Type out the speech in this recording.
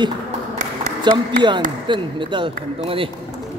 Champion ten medal an dawng a ni.